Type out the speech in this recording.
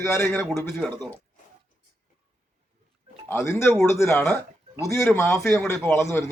ഇങ്ങനെ കുടിപ്പിച്ച് കിടത്തണം. അതിന്റെ കൂട്ടത്തിലാണ് പുതിയൊരു മാഫിയ കൂടെ ഇപ്പൊ വളർന്നു വരുന്നത്.